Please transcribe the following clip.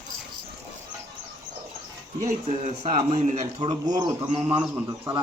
यायचं 6 महिने झाले, थोडं बोर होतं, मग माणूस म्हणतो चला.